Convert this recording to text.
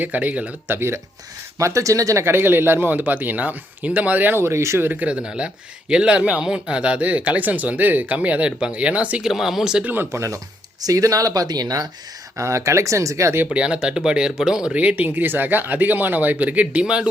கடைகளை தவிர மற்ற சின்ன சின்ன கடைகள் எல்லாருமே வந்து பார்த்தீங்கன்னா இந்த மாதிரியான ஒரு இஷ்யூ இருக்கிறதுனால எல்லாருமே அமௌண்ட், அதாவது கலெக்ஷன்ஸ் வந்து கம்மியாக தான் எடுப்பாங்க. ஏன்னா சீக்கிரமாக அமௌண்ட் செட்டில்மெண்ட் பண்ணணும். ஸோ இதனால் பார்த்தீங்கன்னா கலெக்ஷன்ஸுக்கு அதிகப்படியான தட்டுப்பாடு ஏற்படும். ரேட் இன்க்ரீஸ் ஆக அதிகமான வாய்ப்பு இருக்குது. டிமாண்டு.